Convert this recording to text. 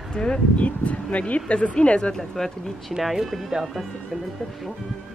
Kettő, itt, meg itt. Ez az Inez ötlet volt, hogy így csináljuk, hogy ide akasztjuk, szerintem tök jó.